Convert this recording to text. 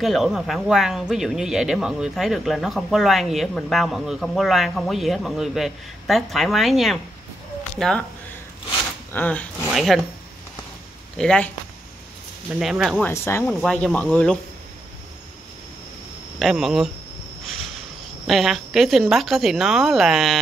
Cái lỗi mà phản quang ví dụ như vậy để mọi người thấy được là nó không có loang gì hết, mình bao mọi người không có loang, không có gì hết, mọi người về test thoải mái nha. Đó, ngoại hình thì đây mình đem ra ngoài sáng mình quay cho mọi người luôn. Đây mọi người, đây ha, cái ThinkPad thì nó là.